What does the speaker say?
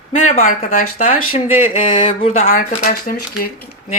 Merhaba arkadaşlar. Şimdi burada arkadaş demiş ki ne